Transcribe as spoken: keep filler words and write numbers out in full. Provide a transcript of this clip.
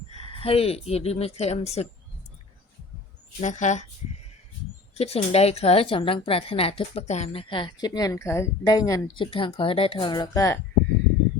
ให้อยู่ดีมีความสุข นะคะ คิดสิ่งใดขอให้สมดังปรารถนาทุกประการนะคะ คิดเงินขอให้ได้เงิน คิดทองขอให้ได้ทองแล้วก็